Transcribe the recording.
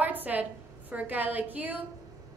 Said, "For a guy like you,